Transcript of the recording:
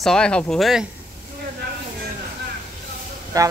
ซอยเขาผู้เฮ้ย